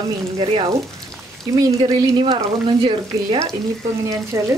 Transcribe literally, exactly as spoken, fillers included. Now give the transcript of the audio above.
മീൻകറി ആവും. ഈ മീൻകറിയിൽ ഇനി വറവൊന്നും ചേർക്കില്ല. ഇനിയിപ്പോൾ എങ്ങനെയാണെന്ന് വെച്ചാൽ